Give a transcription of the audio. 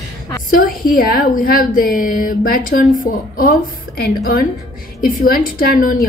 So here we have the button for off and on. If you want to turn on your